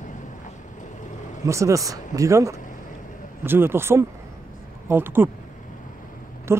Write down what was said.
Мерседес Гигант, жылы 90, 6 куб.